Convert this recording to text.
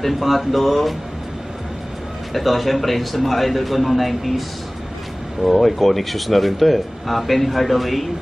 Ito yung pangatlo. Ito, syempre, isa sa mga idol ko nung 90s. Oo, iconic shoes na rin to eh. Penny Hardaway.